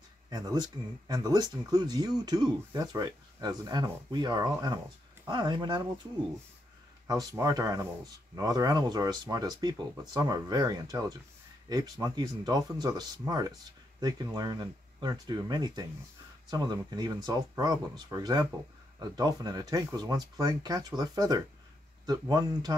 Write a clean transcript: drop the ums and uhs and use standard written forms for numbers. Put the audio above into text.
And the list includes you too. That's right, as an animal. We are all animals. I'm an animal too. How smart are animals? No other animals are as smart as people, but some are very intelligent. Apes, monkeys, and dolphins are the smartest. They can learn to do many things. Some of them can even solve problems. For example, a dolphin in a tank was once playing catch with a feather. The one time.